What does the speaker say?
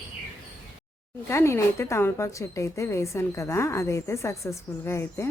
ఇంకా నేనైతే తమలపాకు చెట్టు అయితే వేసాను కదా, అదైతే సక్సెస్ఫుల్గా అయితే.